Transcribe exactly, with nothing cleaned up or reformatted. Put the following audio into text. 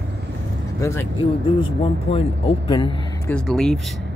Looks like it was, there was one point open because the leaves.